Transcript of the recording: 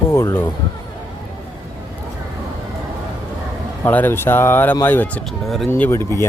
ഉള്ളൂ. വളരെ വിശാലമായി വെച്ചിട്ടുണ്ട്, എറിഞ്ഞ് പിടിപ്പിക്കാൻ.